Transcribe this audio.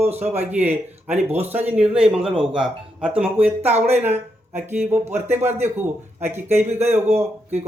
सहभागी है आणि बहुत सारे निर्णय मंगल भाऊ का. आता हमको इतना आवड़े ना कि वो प्रत्येक बार देखूँ कि कहीं भी गए होगो कि।